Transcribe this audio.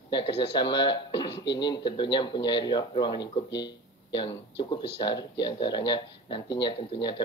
Nah, kerjasama ini tentunya mempunyai ruang lingkup yang cukup besar, diantaranya nantinya tentunya ada